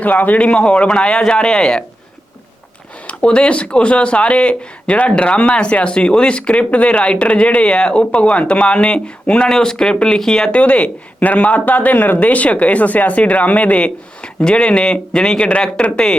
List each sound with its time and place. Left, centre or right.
0.0 s speech: left; by 1.8 s centre
3.2 s speech: centre
10.5 s speech: left